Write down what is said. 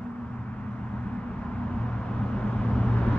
(no speech)